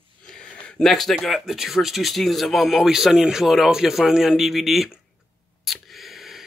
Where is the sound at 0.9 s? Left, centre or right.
Centre.